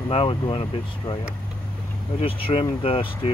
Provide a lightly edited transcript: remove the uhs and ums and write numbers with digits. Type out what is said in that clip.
Now we're going a bit straighter. I just trimmed the steering.